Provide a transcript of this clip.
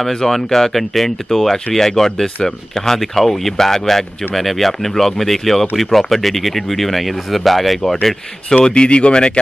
Amazon का content, तो actually I got this, कहाँ दिखाओ ये बैग वैग जो मैंने अभी आपने व्लॉग में देख लिया होगा, पूरी proper dedicated video बनाई है। This is a bag I got it. So दीदी को मैंने।